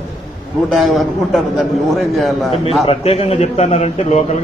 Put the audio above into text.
150 అనుకుంటారు, దాన్ని ఎవరేం చేయాలా? మీరు ప్రత్యేకంగా చెప్తున్నారంటే లోకల్.